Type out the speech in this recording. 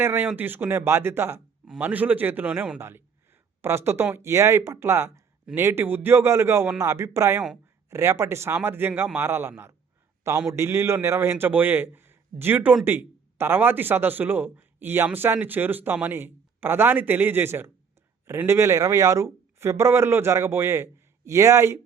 నిర్ణయం తీసుకునే బాధ్యత మనుషుల చేతిలోనే ఉండాలి. ప్రస్తుతం ఏఐ పట్ల నేటి ఉద్యోగాలుగా ఉన్న అభిప్రాయం రేపటి సామర్థ్యంగా మారాలన్నారు. తాము ఢిల్లీలో నిర్వహించబోయే G20 తర్వాతి సదస్సులో ఈ అంశాన్ని చేరుస్తామని ప్రధాని తెలియజేశారు. 2026 ఫిబ్రవరిలో జరగబోయే ఏఐ.